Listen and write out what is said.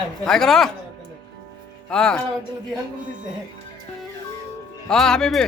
High করো। হ্যাঁ হ্যাঁ হাবিবি।